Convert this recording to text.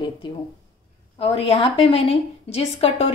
लेती हूँ। और यहाँ पे मैंने जिस कटोरी